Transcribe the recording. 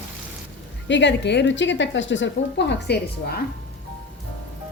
ಈಗ ಅದಕ್ಕೆ ರುಚಿಗೆ ತಕ್ಕಷ್ಟು ಸ್ವಲ್ಪ ಉಪ್ಪು ಹಾಕಿ ಸೇರಿಸುವ.